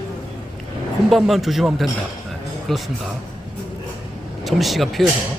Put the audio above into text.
혼밥만 조심하면 된다. 네, 그렇습니다. 점심시간 피해서.